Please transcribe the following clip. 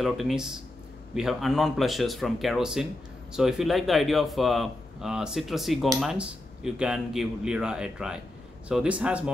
Velotinis. We have Unknown Pleasures from Kerosene. So if you like the idea of citrusy gourmands, you can give Lira a try. So this has more